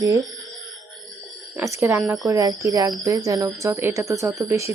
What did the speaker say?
আজকে রান্না করে আর কি রাখবে, যেন এটা তো যত বেশি।